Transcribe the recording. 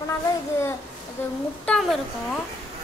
அப்படின்னா தான் இது முட்டாமல் இருக்கும்.